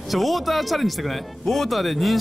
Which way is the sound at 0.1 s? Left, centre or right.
Centre.